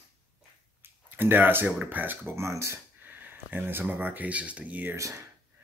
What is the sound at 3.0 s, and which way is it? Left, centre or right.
Speech, right.